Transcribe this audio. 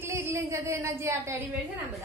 એકલી એકલી જતે એના જે આ ટેડી બેર છે ને આ બધા.